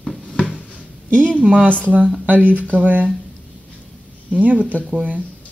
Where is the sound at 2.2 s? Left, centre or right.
Right.